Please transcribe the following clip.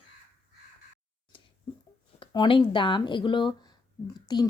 অনেক দাম এগুলো। 3।